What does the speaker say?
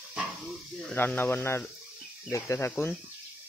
রান্নাবান্না দেখতে থাকুন।